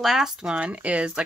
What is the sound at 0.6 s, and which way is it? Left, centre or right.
Speech, right.